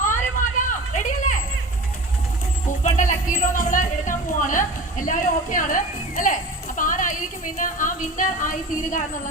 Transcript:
ആരുമാകാം? റെഡിയല്ലേ? കൂപ്പണിന്റെ lucky draw നമ്മൾ എടുക്കാൻ പോവാണ്. എല്ലാവരും ഓക്കെയാണ് അല്ലേ? അപ്പൊ ആരായിരിക്കും പിന്നെ ആ വിന്നർ ആയി തീരുക എന്നുള്ളത്?